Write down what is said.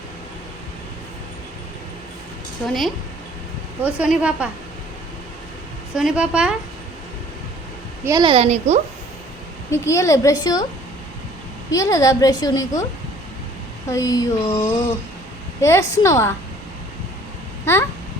Sony, ఓ Sony పాప, Sony పాప, ఇయ్యలేదా నీకు? నీకు ఇయ్యలే బ్రష్? ఇయ్యలేదా బ్రష్ నీకు? అయ్యో, ఏడుస్తున్నావా? ఆ?